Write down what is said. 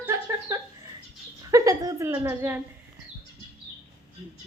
फोनच उचला ना जान.